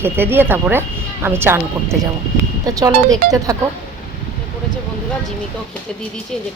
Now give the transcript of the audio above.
খেতে দিয়ে তারপরে আমি চান করতে যাব। তো চলো দেখতে থাকো। করেছে বন্ধুরা, জিমিকেও খেতে দিয়ে দিয়েছি। এই যে।